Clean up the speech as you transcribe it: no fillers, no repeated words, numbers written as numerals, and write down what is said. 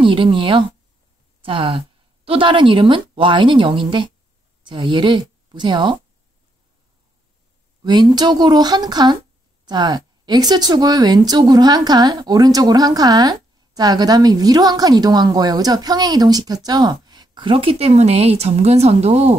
이름이에요. 자, 또 다른 이름은 y는 0인데, 자, 얘를 보세요. 왼쪽으로 한 칸, 자, x축을 왼쪽으로 한 칸, 오른쪽으로 한 칸, 자, 그 다음에 위로 한 칸 이동한 거예요. 그죠? 평행 이동시켰죠? 그렇기 때문에 이 점근선도